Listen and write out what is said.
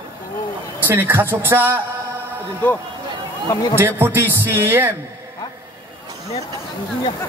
Chini khachuksa Deputy CEM.